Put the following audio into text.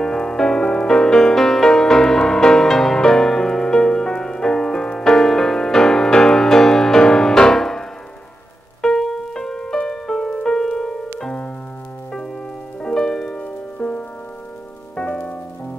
(no speech)